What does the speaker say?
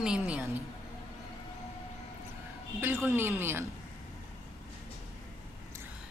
नींद नहीं आनी, बिल्कुल नींद नहीं आनी।